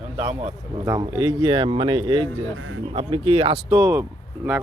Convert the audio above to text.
দামও আছে। দাম এই মানে এই আপনি কি আস্ত না?